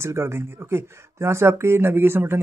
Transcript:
कर देंगे। ओके, तो यहाँ से आपके नेविगेशन बटन।